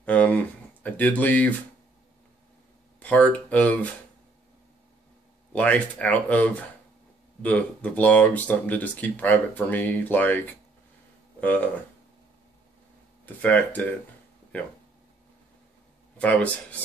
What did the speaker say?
I did leave part of life out of the vlog, something to just keep private for me, like the fact that, you know, if I was